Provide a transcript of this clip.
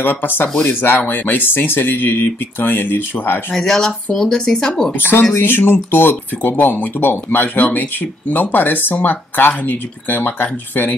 Agora pra saborizar uma essência ali de picanha ali, de churrasco. Mas ela afunda sem sabor. O sanduíche num todo ficou bom, muito bom. Mas realmente não parece ser uma carne de picanha, uma carne diferente.